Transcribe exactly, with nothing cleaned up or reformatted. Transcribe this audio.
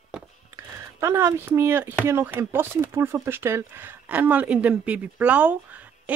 Dann habe ich mir hier noch Embossing-Pulver bestellt. Einmal in dem Babyblau.